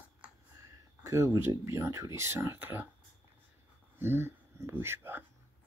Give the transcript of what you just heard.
Que vous êtes bien tous les cinq, là. Ne bouge pas.